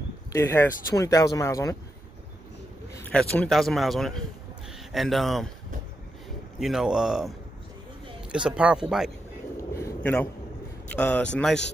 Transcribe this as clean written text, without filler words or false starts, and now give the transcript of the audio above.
It has 20,000 miles on it. Has 20,000 miles on it. And, you know, it's a powerful bike. You know, it's a nice.